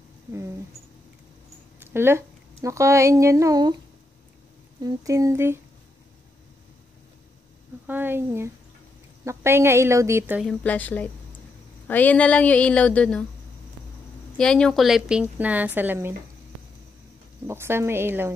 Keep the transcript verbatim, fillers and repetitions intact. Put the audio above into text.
Hmm. Hala, nakain niya na oh. Ang tindi. Nakain niya. Nakpahinga ilaw dito, yung flashlight. Ayan na lang yung ilaw dun oh. Yan yung kulay pink na salamin. Buksan mo yung ilaw.